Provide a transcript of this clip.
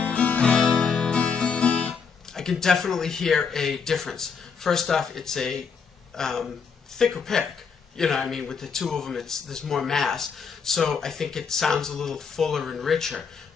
I can definitely hear a difference. First off, it's a thicker pick. You know, I mean, with the two of them, there's more mass. So I think it sounds a little fuller and richer.